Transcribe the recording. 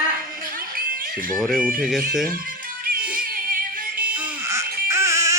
ভোরে উঠে গেছে।